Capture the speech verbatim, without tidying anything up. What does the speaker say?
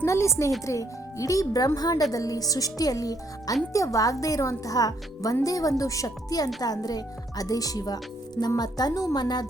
ನಲ್ಲಿ ಸ್ನೇಹಿತರೆ, ಇಡೀ ಬ್ರಹ್ಮಾಂಡದಲ್ಲಿ ಸೃಷ್ಟಿಯಲ್ಲಿ ಅಂತ್ಯವಾಗದೇ ಇರುವಂತಹ ಒಂದೇ ಒಂದು ಶಕ್ತಿ ಅಂತ ಅಂದರೆ ಅದೇ ಶಿವ. ನಮ್ಮ ತನು ಮನ.